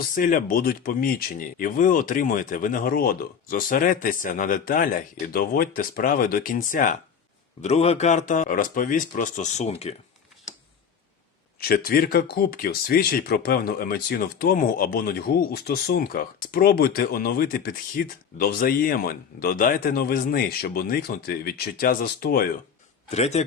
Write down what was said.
Зусилля будуть помічені, і ви отримуєте винагороду. Зосередьтеся на деталях і доводьте справи до кінця. Друга карта розповість про стосунки. Четвірка кубків свідчить про певну емоційну втому або нудьгу у стосунках. Спробуйте оновити підхід до взаємин, додайте новизни, щоб уникнути відчуття застою. Третя